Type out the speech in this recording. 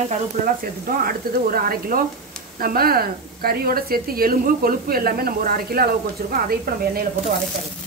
கருவேப்பிலலாம் சேர்த்துட்டோம். அடுத்தது ஒரு அரை கிலோ நம்ம கறியோட சேர்த்து எலும்பு கொழுப்பு எல்லாமே நம்ம ஒரு அரை கிலோ அளவுக்கு வச்சுருக்கோம். அதை இப்போ நம்ம எண்ணெயில் போட்டு வதக்கிறோம்.